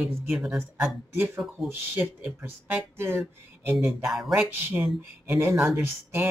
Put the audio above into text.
Has given us a difficult shift in perspective and in direction and in understanding.